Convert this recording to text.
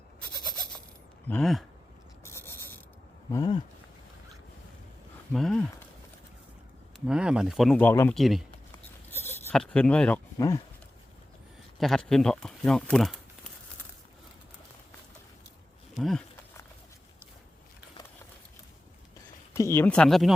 มา มา มา มา บาดนี้ฝนลูกดอกแล้วเมื่อกี้นี่ ขัดขืนไว้ดอก มา จะขัดขืนเถาะพี่น้อง พู้นน่ะ มา พี่อีมันสั่นครับพี่น้อง